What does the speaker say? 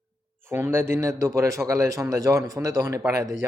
Phone দেয় দিনে দুপুরে, সকালে, সন্ধ্যায়, যখন ফোন দেয় তখনই পাঠায় দেয়।